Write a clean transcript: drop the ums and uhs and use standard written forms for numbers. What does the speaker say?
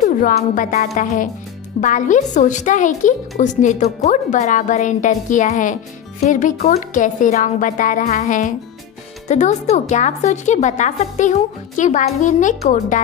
Wrong बताता है। बालवीर सोचता है कि उसने तो कोड बराबर एंटर किया है, फिर भी कोड कैसे रॉन्ग बता रहा है। तो दोस्तों, क्या आप सोच के बता सकते हो कि बालवीर ने कोड डाला?